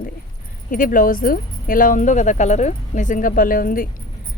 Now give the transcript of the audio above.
ఇది బ్లౌజు ఎలా ఉందో కదా కలరు, నిజంగా భలే ఉంది.